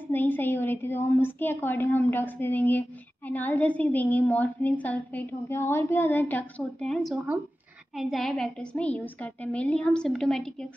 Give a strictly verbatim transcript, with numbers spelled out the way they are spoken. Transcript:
नहीं सही हो रही थी तो हम उसके अकॉर्डिंग हम ड्रग्स they देंगे, एनाल्जेसिक देंगे, मॉर्फिन सल्फेट हो गया, और भी अदर ड्रग्स होते हैं जो हम एंजाइना पेक्टोरिस में यूज़ करते हैं। मेनली हम सिम्टोमेटिक।